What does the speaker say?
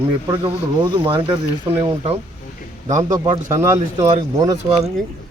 మేము ఎప్పటికప్పుడు రోజు మానిటర్ చేస్తూనే ఉంటాం. దాంతోపాటు సన్నాలు ఇచ్చిన వారికి బోనస్ వారికి.